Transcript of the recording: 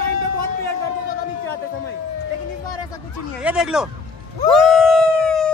Time पे बहुत पेट दर्द होता था नीचे आते समय, लेकिन इस बार ऐसा कुछ नहीं है। ये देख लो।